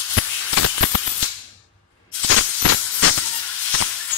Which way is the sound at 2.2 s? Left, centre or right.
Left.